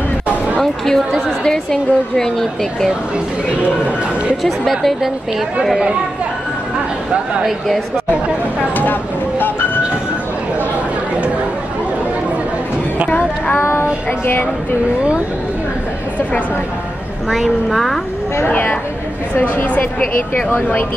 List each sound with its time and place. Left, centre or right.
0.8 s a woman's voice: centre
3.6 s speech: right
4.4 s a woman's voice: centre
7.4 s a woman's voice: centre
13.6 s child singing: left
14.2 s speech: left
17.3 s a woman's voice: centre
18.5 s a woman's voice: left